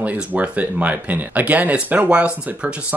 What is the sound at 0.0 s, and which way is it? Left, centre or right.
Speech, centre.